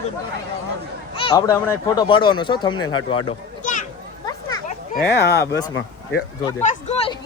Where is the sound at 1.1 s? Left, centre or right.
Centre.